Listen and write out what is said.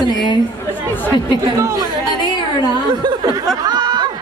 An ear and a half.